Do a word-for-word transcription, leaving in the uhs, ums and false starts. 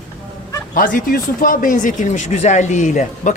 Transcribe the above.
Hazreti Yusuf'a benzetilmiş güzelliğiyle. Bakın.